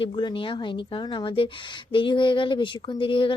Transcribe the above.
ক্লিপগুলো নেওয়া হয়নি, কারণ আমাদের দেরি হয়ে গেলে, বেশিক্ষণ দেরি হয়ে গেলে।